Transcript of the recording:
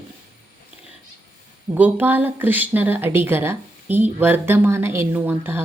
ಗೋಪಾಲಕೃಷ್ಣರ ಅಡಿಗರ ಈ ವರ್ಧಮಾನ ಎನ್ನುವಂತಹ.